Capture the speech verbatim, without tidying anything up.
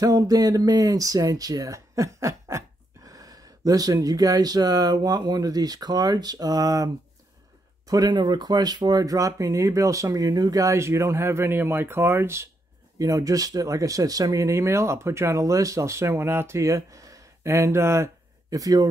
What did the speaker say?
Tell them Dan the Man sent you. Listen, you guys uh, want one of these cards? Um, put in a request for it. Drop me an email. Some of you new guys, you don't have any of my cards. You know, just like I said, send me an email. I'll put you on a list. I'll send one out to you. And uh, if you're